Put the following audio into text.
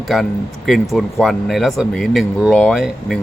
กันกลิ่นฝุ่นควันในรัศมี 100